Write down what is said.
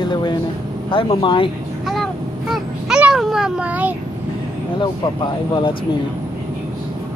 Luana. Hi, Mamai. Hello. Hello, Mamai. Hello, Papai. Well, that's me.